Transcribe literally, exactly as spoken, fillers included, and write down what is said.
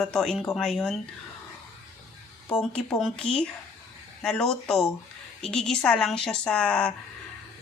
Lutuin ko ngayon. Pongki-pongki na luto. Igigisa lang siya sa.